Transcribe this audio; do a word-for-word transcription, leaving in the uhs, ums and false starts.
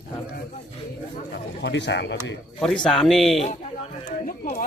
ครับ ครับผมข้อที่สามครับพี่ ข้อที่สามนี่